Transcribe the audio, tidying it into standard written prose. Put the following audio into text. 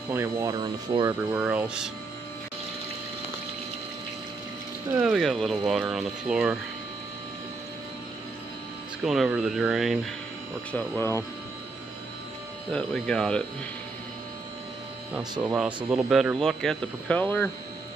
Plenty of water on the floor everywhere else. We got a little water on the floor. It's going over to the drain. Works out well. But we got it. Also allows us a little better look at the propeller.